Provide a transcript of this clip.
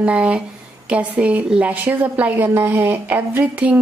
है, कैसे lashes apply करना है, एवरीथिंग।